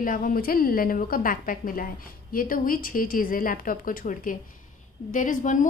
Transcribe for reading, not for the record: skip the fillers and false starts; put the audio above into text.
अलावा मुझे लेनोवो का बैकपैक मिला है। ये तो हुई 6 चीज़ें लैपटॉप को छोड़ के। There is one.